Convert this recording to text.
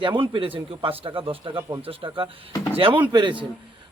যেমন পেরেছেন, কেউ 5 টাকা, 10 টাকা, 50 টাকা, যেমন পেরেছেন।